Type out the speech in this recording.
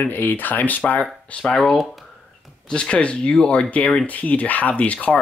A Time Spiral, just because you are guaranteed to have these cards.